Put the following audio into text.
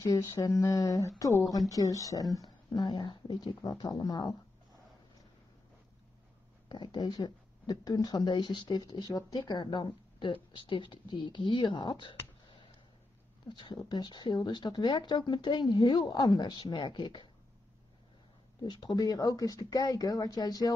En torentjes en nou ja, weet ik wat allemaal. Kijk, de punt van deze stift is wat dikker dan de stift die ik hier had. Dat scheelt best veel, dus dat werkt ook meteen heel anders, merk ik. Dus probeer ook eens te kijken wat jij zelf